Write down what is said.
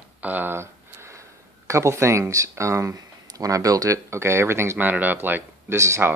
A couple things. When I built it, okay, everything's mounted up. Like, this is how